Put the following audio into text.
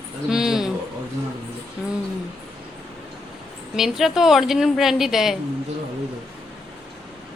Original. Myntra তো original ব্র্যান্ডই দেয়। ভালোই দেয়।